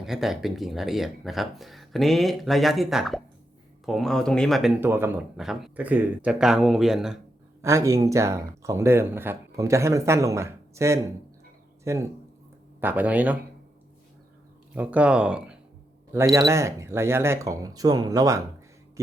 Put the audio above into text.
ให้แตกเป็นกิ่งรายละเอียดนะครับ คราวนี้ระยะที่ตัด ผมเอาตรงนี้มาเป็นตัวกำหนดนะครับ ก็คือจากกลางวงเวียนนะ อ้างอิงจากของเดิมนะครับ ผมจะให้มันสั้นลงมา เช่น ปักไปตรงนี้เนาะ แล้วก็ ระยะแรกของช่วงระหว่าง